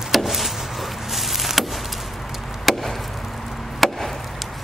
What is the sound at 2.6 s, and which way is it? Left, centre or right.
Chop, centre.